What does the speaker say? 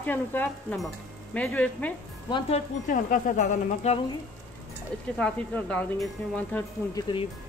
के अनुसार नमक, मैं जो इसमें 1/3 स्पून से हल्का सा ज़्यादा नमक डालूंगी। इसके साथ ही डाल देंगे इसमें 1/3 स्पून के करीब।